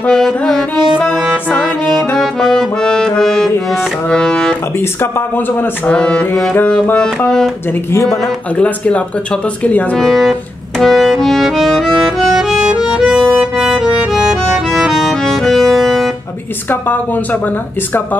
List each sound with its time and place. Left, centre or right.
0.0 s music: centre
8.6 s music: centre
9.6 s speech: left
9.9 s speech: centre
10.8 s music: centre